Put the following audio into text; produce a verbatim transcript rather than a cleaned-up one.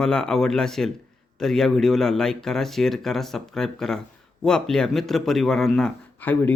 मला आवडला असेल तर या व्हिडिओला लाईक करा, शेअर करा, सबस्क्राईब करा व आपल्या मित्रपरिवारांना हा व्हिडिओ.